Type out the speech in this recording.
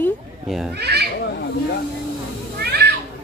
Dạ.